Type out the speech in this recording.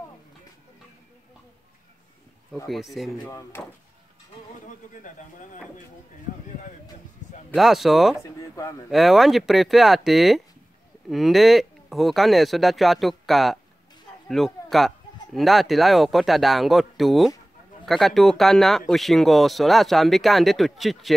Oko esembe. Laso, owandji préfet ate, nde hokaneso dia tsho atoka loka, nde ate layokota dango to, kakatokana oshingo oso, laso ambika nde totshitshe.